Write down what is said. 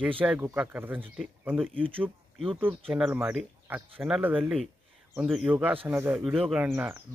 JCI Gokak Kardan city ಒಂದು YouTube channel ಮಾಡಿ ಆ ಚಾನಲದಲ್ಲಿ ಒಂದು ಯೋಗಾಸನದ ವಿಡಿಯೋಗಳನ್ನು.